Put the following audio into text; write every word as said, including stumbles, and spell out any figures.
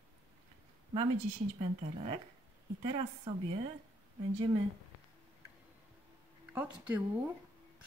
Mamy dziesięć pętelek i teraz sobie będziemy od tyłu.